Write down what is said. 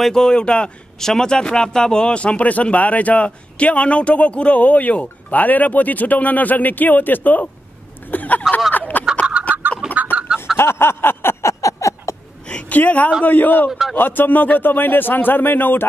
तपाईँको एउटा समाचार प्राप्त भयो, सम्प्रेषण भएर रहेछ। के अनौठोको कुरो हो यो? भाले र पोथी छुटाउन नसक्ने के हो त्यस्तो? के खालको यो अचम्मको तपाईँले संसारमै नउठा।